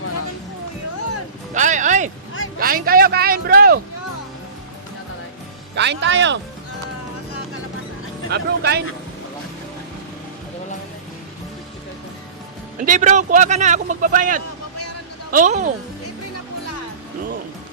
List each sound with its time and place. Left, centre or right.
1.5 s a sound: right
2.6 s a man's voice: right
5.7 s speech: right
8.3 s speech: right
12.8 s a man's voice: right